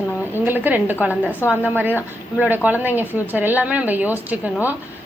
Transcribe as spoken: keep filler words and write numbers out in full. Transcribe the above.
எங்களுக்கு ரெண்டு குழந்த. ஸோ அந்த மாதிரி தான் நம்மளோட குழந்தைங்க ஃப்யூச்சர் எல்லாமே நம்ம யோசிச்சுக்கணும்.